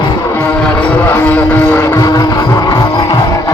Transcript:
(no speech)